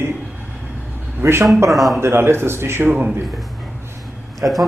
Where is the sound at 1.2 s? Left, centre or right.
Right.